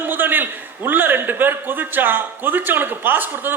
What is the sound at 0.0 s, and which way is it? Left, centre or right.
A man's voice, right.